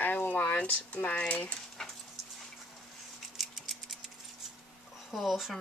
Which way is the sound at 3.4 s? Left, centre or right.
Centre.